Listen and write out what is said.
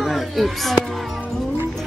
Oops.